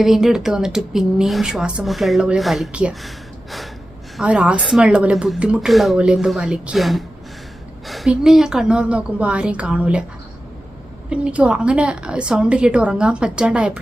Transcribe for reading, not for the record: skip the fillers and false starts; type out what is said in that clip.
ചെവീൻ്റെ അടുത്ത് വന്നിട്ട് പിന്നെയും ശ്വാസം മുട്ടലുള്ള പോലെ വലിക്കുക, ആ ഒരു ആസ്മ ഉള്ള പോലെ ബുദ്ധിമുട്ടുള്ള പോലെ എന്തോ വലിക്കുകയാണ്. പിന്നെ ഞാൻ കണ്ണുതുറന്ന് നോക്കുമ്പോൾ ആരെയും കാണൂല. പിന്നെ എനിക്ക് അങ്ങനെ സൗണ്ട് കേട്ട് ഉറങ്ങാൻ പറ്റാണ്ടായപ്പോഴാണ്.